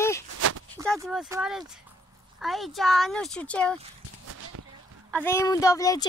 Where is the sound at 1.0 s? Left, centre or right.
Centre.